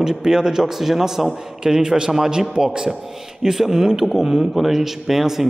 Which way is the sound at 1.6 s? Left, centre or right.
Right.